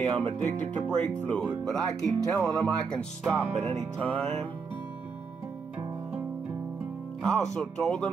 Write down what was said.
I'm addicted to brake fluid, but I keep telling them I can stop at any time. I also told them